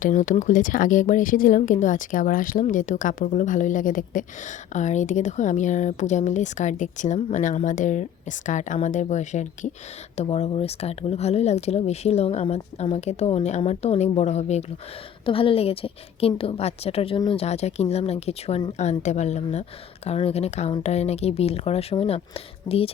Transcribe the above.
নতুন খুলেছে, আগে একবার এসেছিলাম কিন্তু আজকে আবার আসলাম, যেহেতু কাপড়গুলো ভালোই লাগে দেখতে। আর এদিকে দেখো আমি আর পূজা মিলে স্কার্ট দেখছিলাম, মানে আমাদের স্কার্ট আমাদের বয়সে আর কি। তো বড় বড় স্কার্টগুলো ভালোই লাগছিলো, বেশি লং, আমাকে তো অনেক, আমার তো অনেক বড় হবে এগুলো, তো ভালো লেগেছে। কিন্তু বাচ্চাটার জন্য যা যা কিনলাম না কিছু আর আনতে পারলাম না, কারণ ওখানে কাউন্টারে নাকি বিল করার সময় না দিয়েছে।